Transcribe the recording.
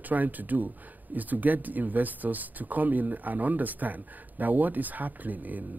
Trying to do is to get the investors to come in and understand that what is happening in